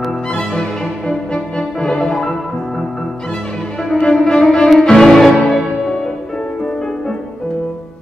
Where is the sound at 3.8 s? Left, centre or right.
Centre.